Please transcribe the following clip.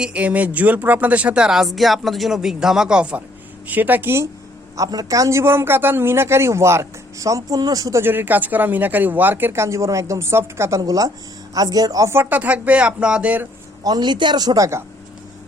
M A Jewel pro আপনাদের সাথে। আর আজকে আপনাদের জন্য বিগ ধামাকা অফার, সেটা কি? আপনার কাঞ্জিবরম কাতান মিনাকারি ওয়ার্ক, সম্পূর্ণ সুতাজরির কাজ করা মিনাকারি ওয়ার্কের কাঞ্জিবরম, একদম সফট কাতানগুলা। আজকের অফারটা থাকবে আপনাদের অনলি 1300 টাকা।